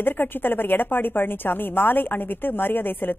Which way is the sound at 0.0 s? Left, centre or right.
Left.